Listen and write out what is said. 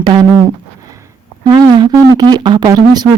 ఉంటాను. నా యాగానికి ఆ పరమేశ్వరుడు.